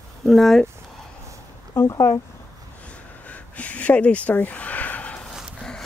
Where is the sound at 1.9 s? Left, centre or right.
Left.